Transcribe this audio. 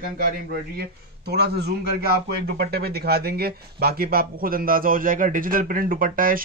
Chikankari embroidery है। थोड़ा सा जूम करके आपको एक दुपट्टे पे दिखा देंगे, बाकी पे आपको खुद अंदाजा हो जाएगा। डिजिटल प्रिंट दुपट्टा है।